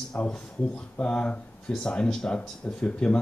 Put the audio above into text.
Auch fruchtbar für seine Stadt, für Pirmasens.